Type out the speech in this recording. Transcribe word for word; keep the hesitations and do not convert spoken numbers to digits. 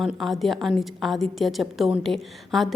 ఆద్య అని ఆదిత్య చెప్తూ ఉంటే ఆద్య.